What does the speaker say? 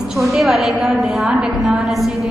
छोटे वाले का ध्यान रखना। नसीरुद्दीन।